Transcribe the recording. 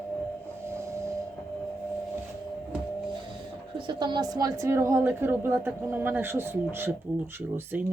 Щось я там на смальцеві рогалики робила, так воно в мене щось лучше вийшло. І не